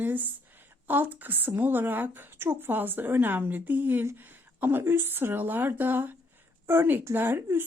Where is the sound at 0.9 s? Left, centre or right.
Right.